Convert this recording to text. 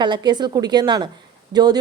കള്ളക്കേസിൽ കുടുക്കിയെന്നാണ് ജ്യോതി.